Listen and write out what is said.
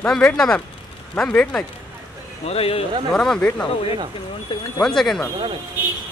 Ma'am wait ना, ma'am, ma'am wait ना, Nora ma'am wait ना, 1 second ma'am.